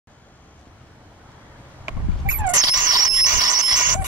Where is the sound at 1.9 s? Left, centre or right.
Right.